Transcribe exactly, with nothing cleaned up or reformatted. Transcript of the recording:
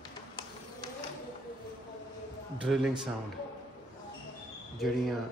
ڈرلنگ ساؤنڈ جیہڑیاں۔